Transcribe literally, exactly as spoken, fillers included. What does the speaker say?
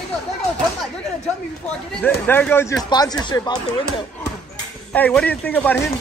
They're gonna jump, they're gonna jump me before I get in there. There goes your sponsorship out the window. Hey, what do you think about him?